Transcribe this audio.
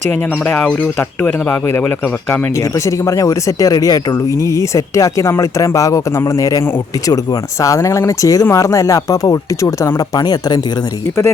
കഴിഞ്ഞാൽ നമ്മുടെ ആ ഒരു തട്ട് വരുന്ന ഭാഗം ഇതേപോലെയൊക്കെ വെക്കാൻ വേണ്ടി. ഇപ്പോൾ ശരിക്കും പറഞ്ഞാൽ ഒരു സെറ്റേ റെഡി ആയിട്ടുള്ളൂ. ഇനി ഈ സെറ്റ് ആക്കി നമ്മൾ ഇത്രയും ഭാഗമൊക്കെ നമ്മൾ നേരെ അങ്ങ് ഒട്ടിച്ചു കൊടുക്കുകയാണ്. സാധനങ്ങൾ അങ്ങനെ ചെയ്ത് മാറുന്നതല്ല, അപ്പം ഒട്ടിച്ചു കൊടുത്താൽ നമ്മുടെ പണി അത്രയും തീർന്നിരിക്കും. ഇപ്പോൾ.